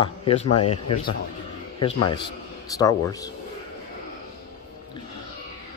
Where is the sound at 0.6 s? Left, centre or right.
Left.